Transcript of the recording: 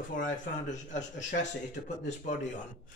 Before I found a chassis to put this body on.